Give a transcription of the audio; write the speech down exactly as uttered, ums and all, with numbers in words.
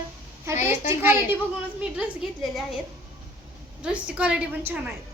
ह्या ड्रेसची क्वालिटी बघूनच मी ड्रेस घेतलेले आहेत. ड्रेसची क्वालिटी पण छान आहे.